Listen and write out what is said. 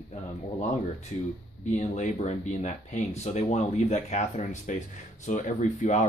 or longer to be in labor and be in that pain. So they want to leave that catheter in space. So every few hours,